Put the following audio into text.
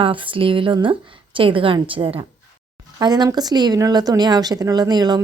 Half സ്ലീവിലൊന്ന് ചെയ്ത് കാണിച്ചു തരാം. ആദ്യം നമുക്ക് സ്ലീവിനുള്ള തുണി ആവശ്യത്തിനുള്ള നീളവും.